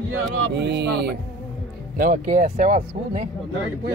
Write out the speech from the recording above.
E não, aqui é céu azul, né?